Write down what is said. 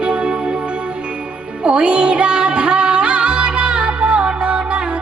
ওই রাধা।